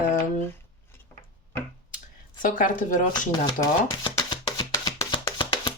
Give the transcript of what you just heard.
Co karty wyroczni na to?